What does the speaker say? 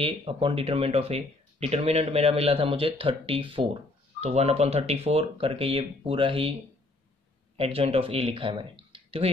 A upon determinant of A। Determinant मेरा मिला था मुझे 34, तो 1/34 करके ये पूरा ही एडजॉइंट ऑफ ए लिखा है मैंने। देखो।